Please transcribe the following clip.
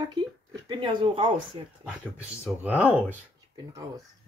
Ich bin ja so raus jetzt. Ach, du bist so raus. Ich bin raus.